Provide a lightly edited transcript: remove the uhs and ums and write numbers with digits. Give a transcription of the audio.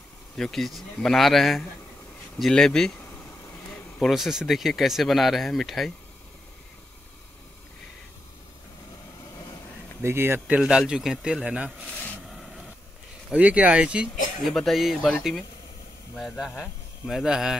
जो कि बना रहे हैं जलेबी। प्रोसेस देखिए कैसे बना रहे हैं मिठाई। देखिए यहाँ तेल डाल चुके हैं, तेल है ना। अब ये क्या है चीज, ये बताइए। बाल्टी में मैदा है। मैदा है।